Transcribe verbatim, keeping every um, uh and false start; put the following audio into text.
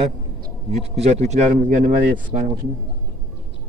YouTube kuzatuvchilarimizga nima deysiz, mana qo'shni?